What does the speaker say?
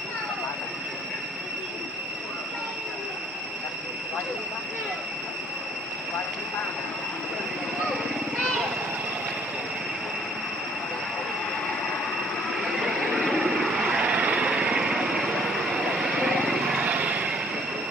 (no speech)